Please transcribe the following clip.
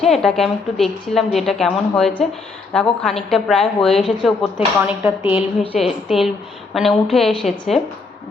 এটাকে আমি একটু দেখছিলাম যে এটা কেমন হয়েছে। দেখো খানিকটা প্রায় হয়ে এসেছে, ওপর থেকে অনেকটা তেল ভেসে, তেল মানে উঠে এসেছে।